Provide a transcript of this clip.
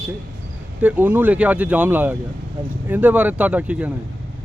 تے اوہنوں لے کے اج جام لایا گیا۔ ایہدے بارے تہاڈا کی کہنا ہے؟